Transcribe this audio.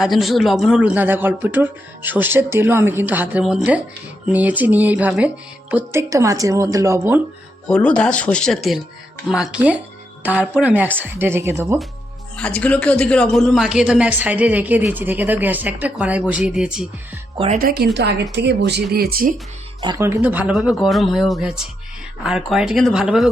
তার জন্য শুধু লবণ হলুদ না, দেখো অল্প একটু সর্ষের তেলও আমি কিন্তু হাতের মধ্যে নিয়েছি। নিয়ে এইভাবে প্রত্যেকটা মাছের মধ্যে লবণ হলুদ আর সর্ষের তেল মাখিয়ে তারপর আমি এক সাইডে রেখে দেবো। মাছগুলোকে ওদিকে লবণ মাখিয়ে তো আমি এক সাইডে রেখে দিয়েছি। রেখে দাও গ্যাসে একটা কড়াই বসিয়ে দিয়েছি। কড়াইটা কিন্তু আগের থেকে বসিয়ে দিয়েছি, এখন কিন্তু ভালোভাবে গরম হয়েও গেছে। আর কড়াইটা কিন্তু ভালোভাবে।